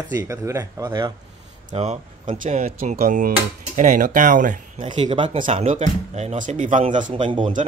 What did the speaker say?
Gì các thứ này, các bác thấy không? Đó, còn cái này nó cao này. Đấy, khi các bác xả nước ấy, đấy, nó sẽ bị văng ra xung quanh bồn rất.